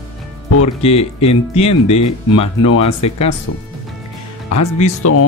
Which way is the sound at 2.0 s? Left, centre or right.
Left.